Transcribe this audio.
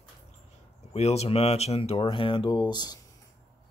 The wheels are matching, door handles.